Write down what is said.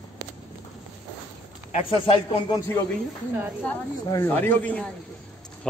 Exercise कौन कौन सी हो गई है? सारी हो गई है।